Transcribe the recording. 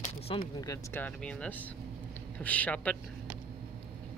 Something good's gotta be in this. Have Shuppet.